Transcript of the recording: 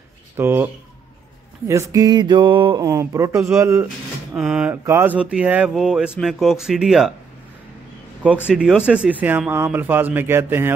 तो इसकी जो प्रोटोजोअल काज होती है वो इसमें कोक्सीडियोसिस इसे हम आम अल्फाज में कहते हैं।